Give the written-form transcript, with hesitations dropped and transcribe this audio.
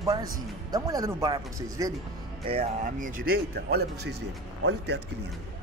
Barzinho. Dá uma olhada no bar pra vocês verem. É à minha direita, olha pra vocês verem. Olha o teto que lindo.